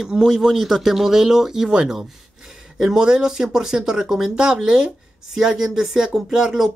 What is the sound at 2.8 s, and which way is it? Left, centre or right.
Speech, centre.